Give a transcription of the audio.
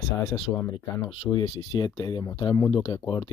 A ese sudamericano sub-17 y demostrar al mundo que Ecuador.